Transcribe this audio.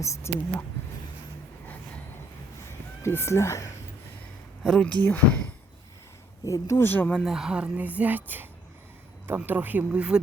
Постійно після родів. І дуже в мене гарний зять. Там трохи.